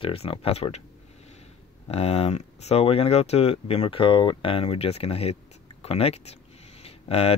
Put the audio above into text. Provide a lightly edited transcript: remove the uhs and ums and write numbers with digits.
There's no password. So we're gonna go to BimmerCode and we're just gonna hit connect.